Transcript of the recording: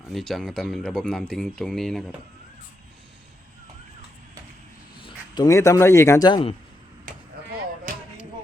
อันนี้จังก็ทำเป็นระบบน้ำทิ้งตรงนี้นะครับ ตรงนี้ทำอะไรอีกอ่ะจัง ท่อน้ำทิ้งห้อง